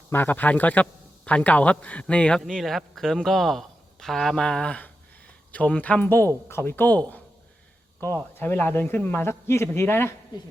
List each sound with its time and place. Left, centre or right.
0.1 s a man's voice: left
2.4 s a man's voice: centre; by 7.0 s left
8.0 s a man's voice: left